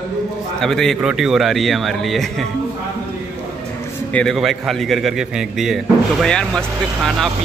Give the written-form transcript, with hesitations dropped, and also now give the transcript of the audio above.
अभी तो एक रोटी और आ रही है हमारे लिए। ये देखो भाई खाली कर करके फेंक दिए। तो भाई यार मस्त खाना।